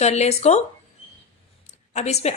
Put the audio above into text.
कर ले इसको। अब इसमें।